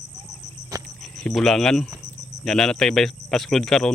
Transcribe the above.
Hibulangan. Yan na natay bypass road karon.